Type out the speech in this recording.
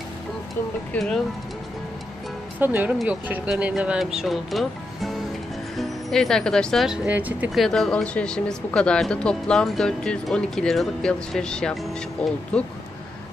Unuttum, bakıyorum. Sanıyorum yok. Çocukların eline vermiş oldu. Evet arkadaşlar, Çetinkaya'dan alışverişimiz bu kadardı. Toplam 412 liralık bir alışveriş yapmış olduk.